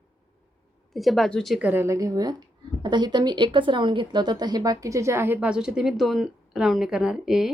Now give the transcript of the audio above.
त्याच्या बाजूची करायला घेऊयात. आता इथं मी एकच राऊंड घेतला होता, आता हे बाकीचे जे आहेत बाजूचे ते मी दोन राऊंडने करणार.